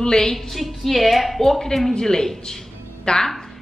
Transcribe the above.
Leite, que é o creme de leite, tá?